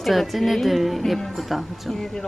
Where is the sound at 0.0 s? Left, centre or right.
Centre.